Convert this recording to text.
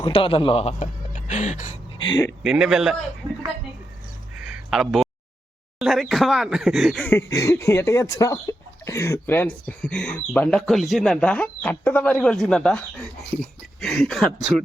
దానిలో నిన్నే బెల్ల ఆడ బో. కమాన్, ఎట చేస్తున్నావు? ఫ్రెండ్స్, బండ కొలిచిందంట, కట్టద మరి కొలిచిందంట. అది చూడు.